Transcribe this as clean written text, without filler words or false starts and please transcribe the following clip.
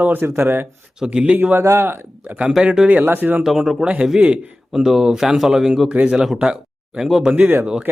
ಇರ್ತಾರೆ. ಸೊ ಗಿಲ್ಲಿಗೆ ಇವಾಗ ಕಂಪ್ಯಾರಿಟಿವ್ಲಿ ಎಲ್ಲ ಸೀಸನ್ ತೊಗೊಂಡ್ರು ಕೂಡ ಹೆವಿ ಒಂದು fan following, craze ಎಲ್ಲ ಹೆಂಗೋ ಬಂದಿದೆ ಅದು. ಓಕೆ.